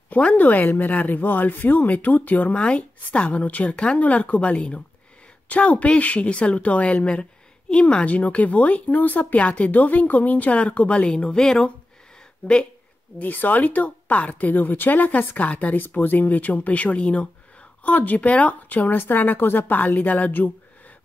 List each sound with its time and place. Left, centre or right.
0.1 s speech: left
11.1 s speech: centre
12.4 s speech: left